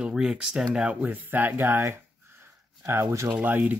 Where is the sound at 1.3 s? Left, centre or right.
Right.